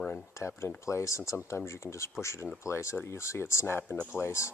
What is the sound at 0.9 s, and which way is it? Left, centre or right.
Speech, left.